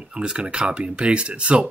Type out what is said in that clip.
I'm just going to copy and paste it. So